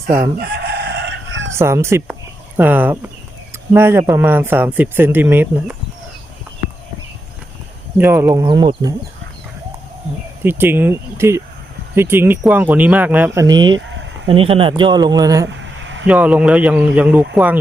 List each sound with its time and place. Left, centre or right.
0.3 s chicken: right
1.5 s speech: centre
7.9 s a man's voice: centre
10.4 s a man's voice: centre
15.5 s a sound: right
16.0 s speech: centre